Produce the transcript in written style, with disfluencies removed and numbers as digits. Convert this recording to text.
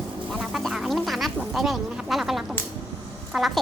เดี๋ยวเราก็จะเอาอันนี้มันสามารถหมุนได้ด้วยอย่างนี้นะครับ แล้วเราก็ล็อกตรงนี้ พอล็อกเสร็จ